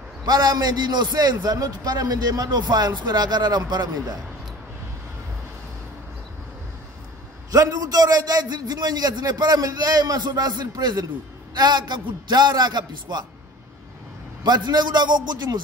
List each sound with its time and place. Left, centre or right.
0.2 s a man's voice: right
7.5 s a man's voice: right
14.4 s a man's voice: right